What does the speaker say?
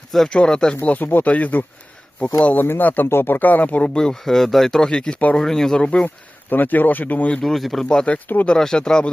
Це вчора теж була субота, їздив, поклав ламінат, там того паркана поробив, да й трохи якісь пару гривень заробив. То на ті гроші, думаю, друзі, придбати екструдера, ще треба буде.